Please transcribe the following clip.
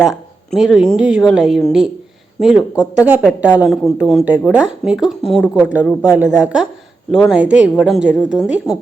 మీరు ఇండివిజువల్ అయ్యుండి మీరు కొత్తగా పెట్టాలనుకుంటూ ఉంటే కూడా మీకు 3 కోట్ల రూపాయల దాకా లోన్ అయితే ఇవ్వడం జరుగుతుంది.